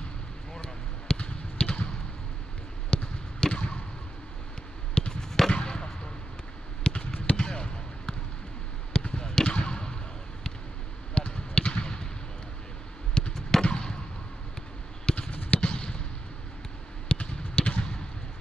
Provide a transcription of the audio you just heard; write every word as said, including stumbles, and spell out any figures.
Nurmen. Se on.